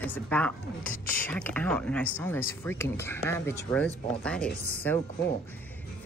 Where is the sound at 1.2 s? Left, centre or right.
Centre.